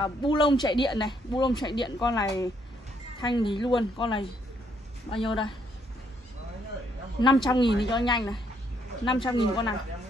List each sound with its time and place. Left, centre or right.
0.0 s speech: centre
7.4 s speech: centre